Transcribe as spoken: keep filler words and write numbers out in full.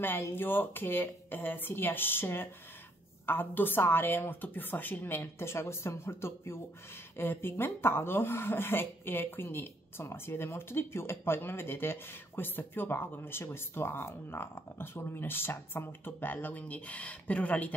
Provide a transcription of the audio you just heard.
Meglio che eh, si riesce a dosare molto più facilmente, cioè questo è molto più eh, pigmentato e, e quindi insomma si vede molto di più. E poi, come vedete, questo è più opaco, invece questo ha una, una sua luminescenza molto bella, quindi per ora li